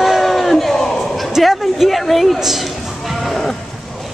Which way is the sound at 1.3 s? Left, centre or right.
Centre.